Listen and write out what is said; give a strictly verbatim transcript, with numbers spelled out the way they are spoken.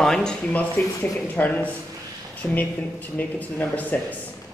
Round, you must each take it in turns to make, the, to make it to the number six.